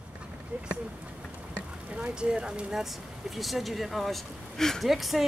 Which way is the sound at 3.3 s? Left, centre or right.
Centre.